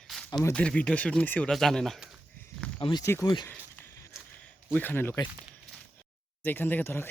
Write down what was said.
আমাদের video shoot নিছি, ওরা জানে না। আমি ঠিক ওইখানে লুকাই, যেখান থেকে ধরো।